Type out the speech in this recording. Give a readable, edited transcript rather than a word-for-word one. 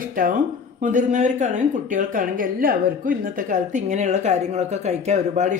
ഇഷ്ടമാവും. മുതിർന്നവർക്കാണെങ്കിലും കുട്ടികൾക്കാണെങ്കിലും എല്ലാവർക്കും ഇന്നത്തെ കാലത്ത് ഇങ്ങനെയുള്ള കാര്യങ്ങളൊക്കെ കഴിക്കാൻ ഒരുപാട്.